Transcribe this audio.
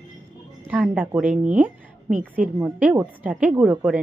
ঠান্ডা করে নিয়ে মিক্সির মধ্যে ওটসটাকে গুঁড়ো করে।